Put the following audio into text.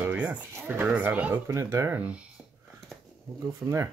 So yeah, just figure out how to open it there and we'll go from there.